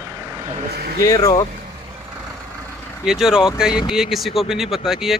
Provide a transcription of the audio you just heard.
ये रॉक, ये जो रॉक है ये किसी को भी नहीं पता कि ये।